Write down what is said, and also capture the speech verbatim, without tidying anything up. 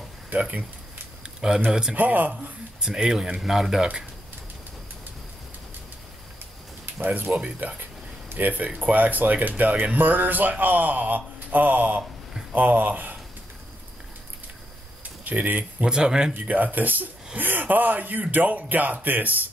Ducking. Uh, no, that's an Huh. alien. It's an alien, not a duck. Might as well be a duck. If it quacks like a duck and murders like... Ah, ah, ah. J D. What's up, man? You got this. Ah, you don't got this.